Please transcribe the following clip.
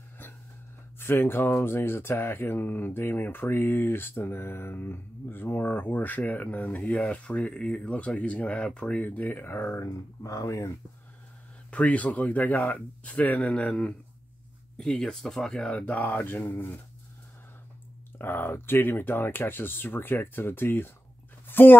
Finn comes and he's attacking Damian Priest, and then there's more horseshit, and then he has Priest. It looks like he's gonna have Priest, her and Mommy and Priest look like they got Finn, and then he gets the fuck out of Dodge, and JD McDonagh catches a super kick to the teeth. 4.